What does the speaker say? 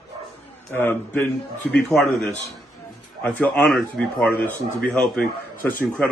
Been to be part of this. I feel honored to be part of this and to be helping such incredible.